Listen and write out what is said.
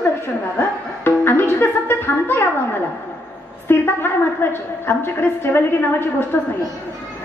दर्शन व्हावं, आम्ही जिथे सत्य थांबता यावं आम्हाला. स्थिरता फार महत्वाची आहे. आमच्याकडे स्टेबिलिटी नावाची गोष्टच नाही आहे.